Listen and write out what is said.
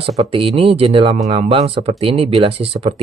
Seperti ini, jendela mengambang seperti ini, bilasis seperti